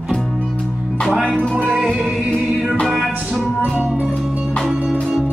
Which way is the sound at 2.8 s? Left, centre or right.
Centre.